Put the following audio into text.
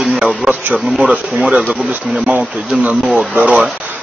От вас Черноморец Поморие загуби с минималното 1-0 от Берое.